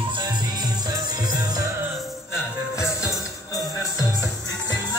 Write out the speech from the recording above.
(no speech)